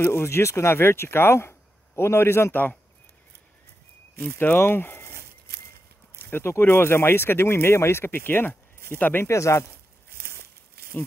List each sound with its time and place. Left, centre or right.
0.0 s speech: left
4.4 s speech: left
6.1 s speech: left
10.4 s crumpling: left